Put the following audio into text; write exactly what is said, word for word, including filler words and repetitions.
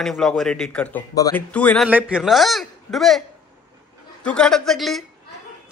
आणि ब्लॉगवर एडिट करतो बाबा. आणि तू आहे ना लय फिरणं. ऐ, डुबे, तू का चकली?